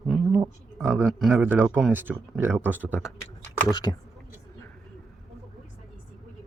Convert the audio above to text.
Ну, але не видаляв повністю, я його просто так трошки.